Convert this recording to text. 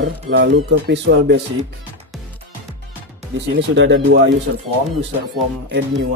Lalu ke Visual Basic. Di sini sudah ada dua user form, user form add new.